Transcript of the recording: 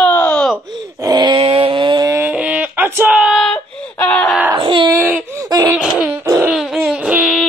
Attack!